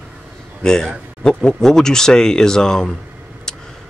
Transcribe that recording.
Yeah. What would you say is